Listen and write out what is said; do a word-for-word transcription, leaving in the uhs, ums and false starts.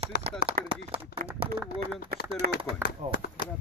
trzysta czterdzieści punktów, łowiąc cztery okonie. O.